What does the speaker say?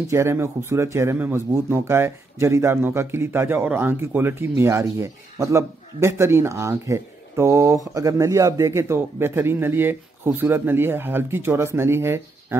चेहरे में, खूबसूरत चेहरे में मजबूत नौका है, जरीदार नौका, किली ताज़ा और आंख की क्वालिटी मेयारी है, मतलब बेहतरीन आंख है। तो अगर नली आप देखें तो बेहतरीन नली है, खूबसूरत नली है, हल्की चौरस नली है।